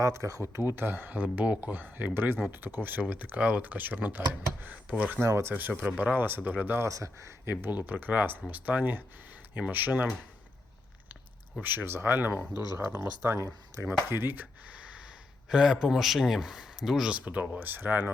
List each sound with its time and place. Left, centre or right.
0.0 s speech: right
0.5 s speech: right; by 5.2 s centre
5.2 s speech: right
5.5 s speech: right
6.7 s speech: right
7.5 s speech: right
11.6 s speech: right
13.3 s speech: right
13.8 s speech: right
15.4 s a man's voice: centre
17.1 s speech: centre